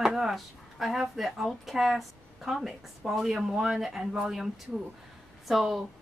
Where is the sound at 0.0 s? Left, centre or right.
Centre.